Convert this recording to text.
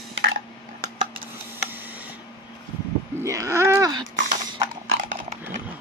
Not.